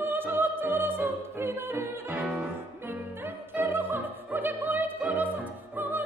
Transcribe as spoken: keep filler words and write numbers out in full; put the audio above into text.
Rózsát kimerülve, mindenki rohan, hogy e bajt gonoszat.